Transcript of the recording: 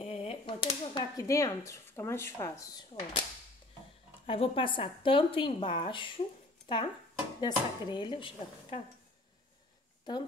Vou até jogar aqui dentro, fica mais fácil, ó. Aí, vou passar tanto embaixo, tá? Nessa grelha, deixa eu chegar pra cá. Tanto